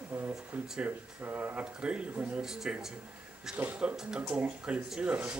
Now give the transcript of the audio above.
Факультет открыли в университете, и что в таком коллективе работает.